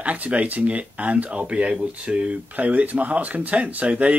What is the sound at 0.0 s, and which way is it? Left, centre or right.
Speech, right.